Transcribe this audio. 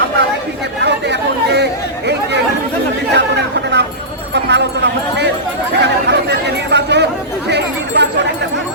আমরা দেখি যে ভারতে এখন যে এই যে হিন্দু নির্যাতনের ঘটনা কথা আলোচনা হচ্ছে, সেখানে ভারতের যে নির্বাচন, সেই নির্বাচন একটা।